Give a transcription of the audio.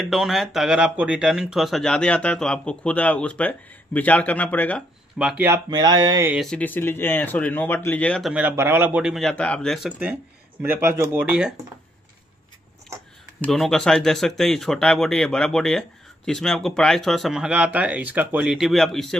Down है, तो अगर आपको रिटर्निंग थोड़ा सा ज़्यादा आता है तो आपको खुद उस पर विचार करना पड़ेगा। बाकी आप मेरा ACDC लीजिए, सॉरी नोबट लीजिएगा तो मेरा बड़ा वाला बॉडी में जाता है। आप देख सकते हैं मेरे पास जो बॉडी है दोनों का साइज देख सकते हैं, ये छोटा बॉडी है, बड़ा बॉडी है। तो इसमें आपको प्राइस थोड़ा सा महंगा आता है, इसका क्वालिटी भी आप इससे।